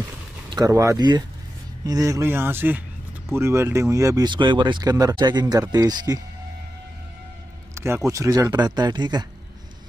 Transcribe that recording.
करवा दिए। ये देख लो यहाँ से पूरी वेल्डिंग हुई है। अभी इसको एक बार इसके अंदर चेकिंग करते हैं इसकी क्या कुछ रिजल्ट रहता है, ठीक है।